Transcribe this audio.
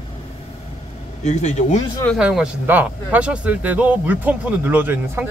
여기서 이제 온수를 사용하신다 하셨을 때도 물펌프는 눌러져 있는 상태.